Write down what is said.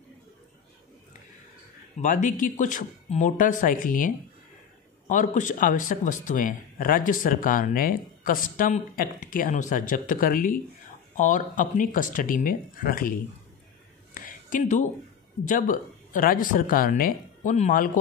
वादी की कुछ मोटरसाइकिलें और कुछ आवश्यक वस्तुएं राज्य सरकार ने कस्टम एक्ट के अनुसार जब्त कर ली और अपनी कस्टडी में रख ली। किंतु जब राज्य सरकार ने उन माल को